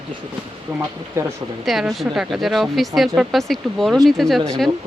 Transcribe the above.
মাত্র 1300 টাকা। 1300 টাকা। যারা অফিসিয়াল পারপাসে একটু বড় নিতে চাচ্ছেন।